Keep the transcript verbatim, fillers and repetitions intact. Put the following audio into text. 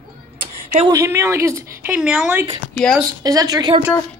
Hey, well, hey, Malik is. Hey, Malik. Yes, is that your character?